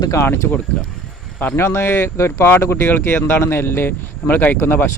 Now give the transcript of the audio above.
കാണിച്ചു കൊടുക്കുക. പറഞ്ഞു വന്ന് ഇത് ഒരുപാട് കുട്ടികൾക്ക് എന്താണ് നെല്ല്, നമ്മൾ കഴിക്കുന്ന.